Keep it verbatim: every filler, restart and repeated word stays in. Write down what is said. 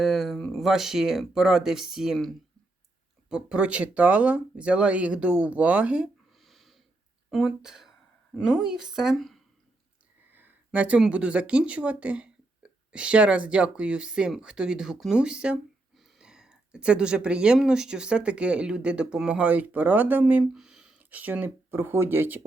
Ваші поради всі прочитала, взяла їх до уваги. От. Ну і все. На цьому буду закінчувати. Ще раз дякую всім, хто відгукнувся. Це дуже приємно, що все-таки люди допомагають порадами, що не проходять.